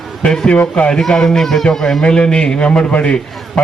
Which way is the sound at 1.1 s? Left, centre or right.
Centre.